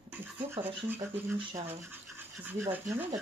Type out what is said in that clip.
И все хорошенько перемешаю. Взбивать не надо.